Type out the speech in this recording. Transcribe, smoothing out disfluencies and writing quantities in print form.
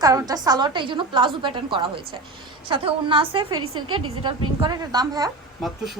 কারণ এটা সালোয়ারটা এই জন্য প্লাজো প্যাটার্ন করা হয়েছে। সাথে ওড়না আছে ফেরি সিল্কের ডিজিটাল প্রিন্ট করা। এটার দাম ভাইয়া? মাত্র।